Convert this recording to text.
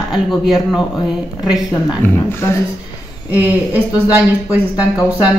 Al gobierno regional, ¿no? Entonces, estos daños pues están causando.